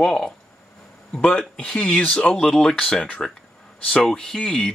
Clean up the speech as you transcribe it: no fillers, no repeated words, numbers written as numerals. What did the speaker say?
All. But he's a little eccentric, so he